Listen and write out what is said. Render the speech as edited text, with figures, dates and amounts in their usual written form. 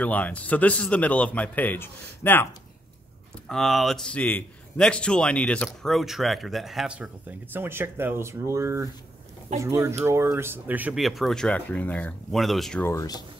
Lines. So this is the middle of my page. Now, let's see. Next tool I need is a protractor, that half circle thing. Can someone check those ruler drawers? There should be a protractor in there, one of those drawers.